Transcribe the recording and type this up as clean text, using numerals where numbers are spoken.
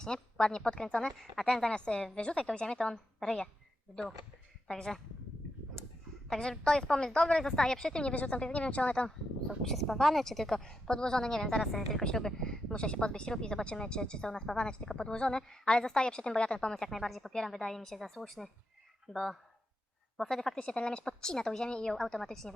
Ładnie podkręcone, a ten zamiast wyrzucać tą ziemię, to on ryje w dół. Także to jest pomysł dobry, zostaję przy tym, nie wyrzucam tego, nie wiem, czy one tam są przyspawane, czy tylko podłożone, nie wiem, zaraz tylko śruby, muszę się pozbyć śrub i zobaczymy, czy są naspawane, czy tylko podłożone, ale zostaję przy tym, bo ja ten pomysł jak najbardziej popieram, wydaje mi się za słuszny, bo wtedy faktycznie ten lemiesz podcina tą ziemię i ją automatycznie.